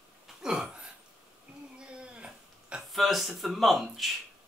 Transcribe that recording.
First of the munch.